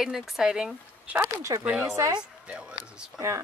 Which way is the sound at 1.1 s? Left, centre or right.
Right.